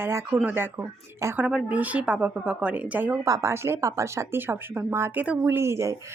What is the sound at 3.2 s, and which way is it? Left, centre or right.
Speech, right.